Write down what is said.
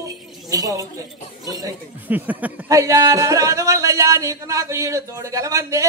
అయ్యా రారాజు మల్లయ్యా, నీకు నాకు ఈడు తోడు గలవందే.